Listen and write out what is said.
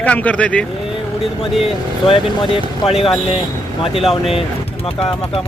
काम करताय ते? हे उडीदमध्ये, सोयाबीनमध्ये पाळी घालणे, माती लावणे, मका.